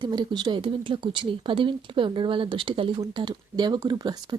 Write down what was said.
మరియు కుజుడు ఐదు ఇంట్లో కూర్చుని 10 ఇంట్లపై ఉండడం వల్ల దృష్టి కలిగి ఉంటారు. దేవగురు బృహస్పతి.